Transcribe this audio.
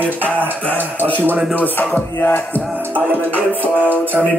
All she wanna do is fuck on the yacht. I love an info, tell me.